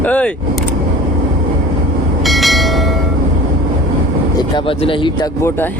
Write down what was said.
ऐ! एका बाजूला ही टगबोट आहे.